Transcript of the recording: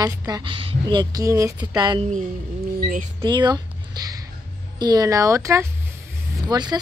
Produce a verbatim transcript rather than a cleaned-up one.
Y aquí en este está mi, mi vestido. Y en las otras bolsas.